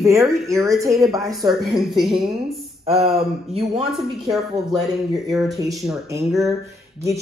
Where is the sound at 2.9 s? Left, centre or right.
Right.